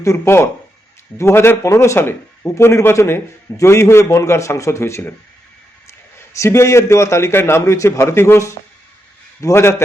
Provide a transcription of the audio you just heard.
মৃত্যুর পর 2015 সালে উপনির্বাচনে জয়ী হয়ে বনগাঁর সাংসদ হয়েছিলেন। সিবিআইয়ের দেওয়া তালিকায় নাম রয়েছে ভারতী ঘোষ, 2013।